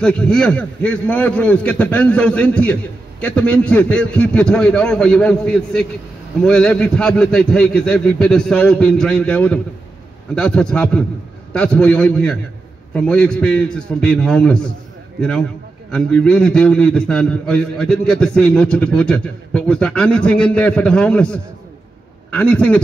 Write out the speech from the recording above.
Like, here's more drugs, get the benzos into you. Get them into you, they'll keep you tied over, you won't feel sick. And while every tablet they take is every bit of soul being drained out of them. And that's what's happening. That's why I'm here. From my experiences from being homeless, you know. And we really do need to stand. I didn't get to see much of the budget, but was there anything in there for the homeless? Anything at